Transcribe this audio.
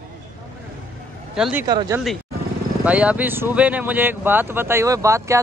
जल्दी करो जल्दी। भाई अभी सुबह ने मुझे एक बात बताई, वो बात क्या?